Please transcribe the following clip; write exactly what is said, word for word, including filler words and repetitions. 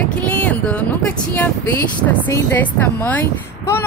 Que lindo! Nunca tinha visto assim desse tamanho. Qual o